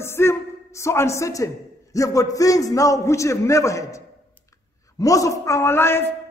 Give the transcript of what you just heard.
Seem so uncertain. You've got things now which you have never had. Most of our life